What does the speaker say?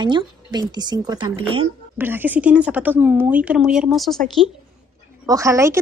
Año, 25 también. ¿Verdad que sí tienen zapatos muy, pero muy hermosos aquí? Ojalá y que